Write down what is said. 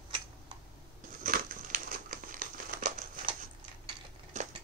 (no speech)